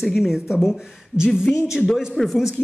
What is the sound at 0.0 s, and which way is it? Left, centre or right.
A woman's voice, centre.